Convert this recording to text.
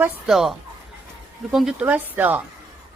왔어. 우리 공주 또 왔어.